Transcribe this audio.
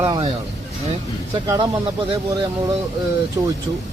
ആളാണ് അയാൾ. പക്ഷെ കടം വന്നപ്പോൾ അതേപോലെ നമ്മളോട് ചോദിച്ചു.